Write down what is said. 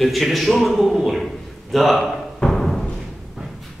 Через що ми говоримо? Да.